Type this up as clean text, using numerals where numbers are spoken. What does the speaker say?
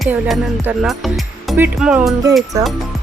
ठेवल्यानंतर ना पीठ मळून घ्यायचं.